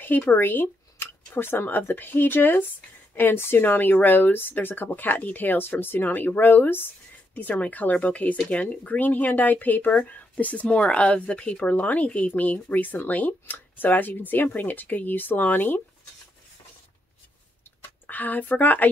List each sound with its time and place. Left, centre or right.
0.2 s speech: left
7.3 s speech: left
18.0 s speech: left